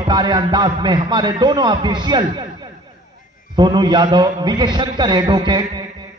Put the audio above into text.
प्यारे अंदाज में हमारे दोनों ऑफिशियल सोनू यादव, विजय शंकर एडवोकेट।